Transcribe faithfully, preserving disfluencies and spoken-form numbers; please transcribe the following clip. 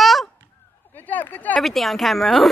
Good job, good job. Everything on camera.